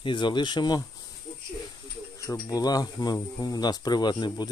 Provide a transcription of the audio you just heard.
І залишимо, щоб була у нас приватний будинок.